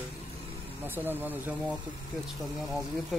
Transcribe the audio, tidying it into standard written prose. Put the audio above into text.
Masalan, mana jamoatga chiqadigan hozir erta.